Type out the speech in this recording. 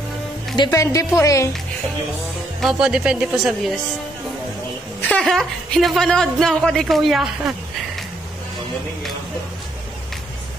Depende po eh. Opo, depende po sa views. Pinapanood na ako ni Kuya.